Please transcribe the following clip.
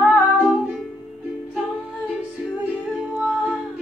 Don't lose who you are.